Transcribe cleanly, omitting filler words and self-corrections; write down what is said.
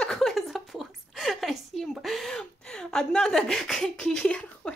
Такое за поза? А Симба. Одна нога кверху.